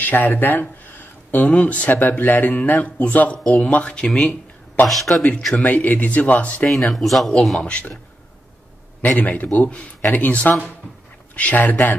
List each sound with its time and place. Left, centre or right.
0.0 s speech: left
4.2 s a sound: left
5.1 s speech: centre
6.7 s speech: centre
7.6 s speech: centre
9.0 s speech: left